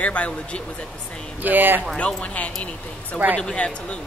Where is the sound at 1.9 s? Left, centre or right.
Left.